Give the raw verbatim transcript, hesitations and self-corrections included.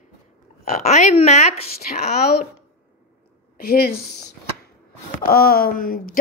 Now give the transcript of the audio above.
I maxed out his um.